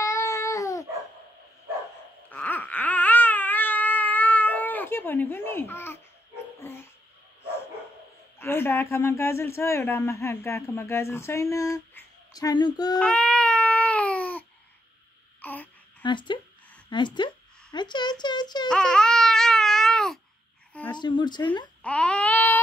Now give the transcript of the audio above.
के भनेको नि? एउटा आँखामा गाजल छ, एउटा आँखामा गाजल छैन। छानुको हाँस्थ्यो हाँस्थ्यो, अच्छा अच्छा अच्छा, हाँस्ने मुड छैन।